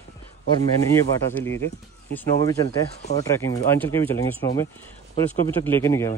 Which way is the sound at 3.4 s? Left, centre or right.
Centre.